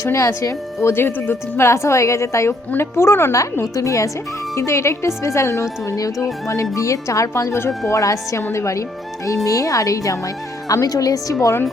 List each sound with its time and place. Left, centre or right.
0.0 s a woman's voice: left
0.9 s a woman's voice: left
11.3 s a woman's voice: left